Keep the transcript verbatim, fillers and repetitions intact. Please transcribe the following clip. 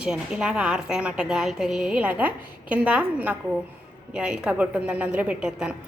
ఇలాగ ఆరుతాయన్నమాట గాలి తగిలి. ఇలాగా కింద నాకు ఈ కబోర్డ్ ఉందండి, అందులో పెట్టేస్తాను.